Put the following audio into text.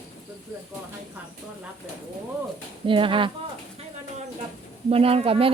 เพื่อนๆก็ให้ความต้อนรับแบบโอ้ นี่นะคะ ก็ให้มานอนกับ มานอนกับแม่